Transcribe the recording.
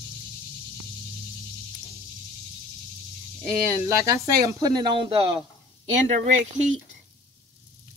And like I say, I'm putting it on the indirect heat.